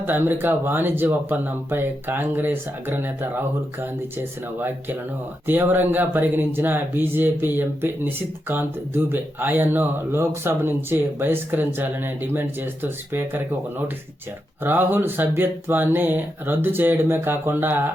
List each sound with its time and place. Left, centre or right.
0.0 s speech: right